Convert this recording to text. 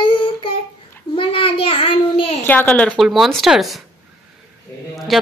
बना दिया अनु ने। क्या कलरफुल मॉन्स्टर्स? जब।